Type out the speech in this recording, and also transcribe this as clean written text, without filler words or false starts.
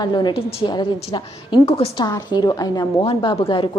నటించి అలరించిన ఇంకొక star hero అయిన మోహన్ బాబు గారు.